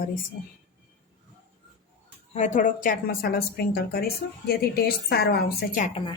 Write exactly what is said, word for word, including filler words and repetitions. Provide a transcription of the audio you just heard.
કરીશું. હવે થોડોક ચાટ મસાલો સ્પ્રિંકલ કરીશું, જેથી ટેસ્ટ સારો આવશે ચાટમાં.